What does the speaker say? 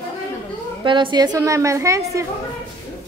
Pero si es una emergencia.